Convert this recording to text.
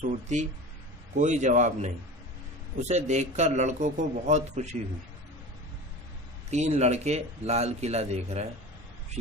खूबसूरती, कोई जवाब नहीं। उसे देखकर लड़कों को बहुत खुशी हुई। तीन लड़के लाल किला देख रहे हैं।